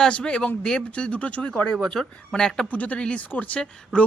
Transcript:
আসবে। এবং দেব যদি দুটো ছবি করে এবছর, মানে একটা পুজোতে রিলিজ করছে।